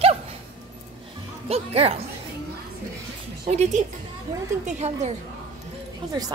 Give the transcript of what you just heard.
Go. Good girl. What do you think? I don't think they have their other side.